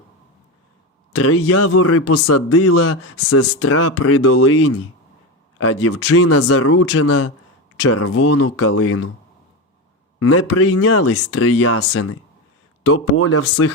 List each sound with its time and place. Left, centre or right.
1.1 s a man's voice: left
10.2 s a man's voice: left